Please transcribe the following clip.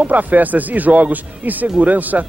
Para festas e jogos e segurança.